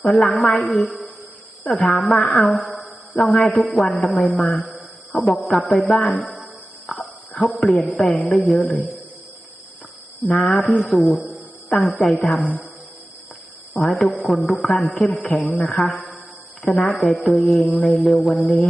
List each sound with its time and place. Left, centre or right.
0.0 s a woman's voice: centre
10.4 s a sound: centre
10.8 s a woman's voice: centre
13.8 s a woman's voice: centre